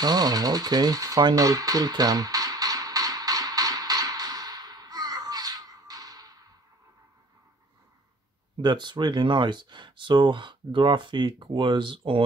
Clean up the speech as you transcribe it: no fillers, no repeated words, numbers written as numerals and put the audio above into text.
Oh, okay. Final killcam. That's really nice. So graphic was on.